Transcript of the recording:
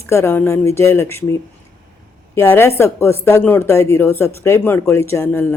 ನಮಸ್ಕಾರ, ನಾನು ವಿಜಯಲಕ್ಷ್ಮಿ. ಯಾರ್ಯಾರು ಹೊಸ್ದಾಗಿ ನೋಡ್ತಾ ಇದ್ದೀರೋ ಸಬ್ಸ್ಕ್ರೈಬ್ ಮಾಡ್ಕೊಳ್ಳಿ ಚಾನಲ್ನ.